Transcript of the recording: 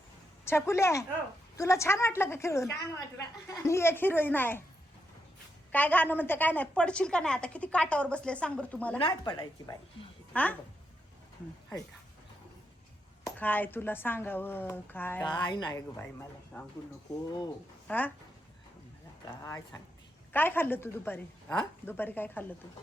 छकुले, तुला छान वाटलं का खेळून? छान वाटलं. ही एक हिरोईन आहे. काय गाणं म्हणते काय नाही, पडशील का नाही आता? किती काटावर बसले सांग बरं तुम्हाला. नाही पडायची बाई. हा? हाय का? काय तुला सांगावं काय? काय नाही ग बाई, मला सांगू नको. हा? मला काय सांगते? काय खाल्लं तू दुपारी? हा? दुपारी काय खाल्लं तू?